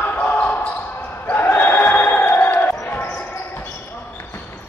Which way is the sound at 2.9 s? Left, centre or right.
Left.